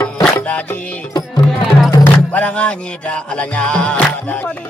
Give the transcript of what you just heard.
Daji. Bala ŋa ɲita Ala ɲaa daji.